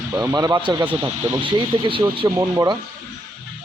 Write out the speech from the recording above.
মানে বাচ্চার কাছে থাকতো এবং সেই থেকে সে হচ্ছে মন মরা।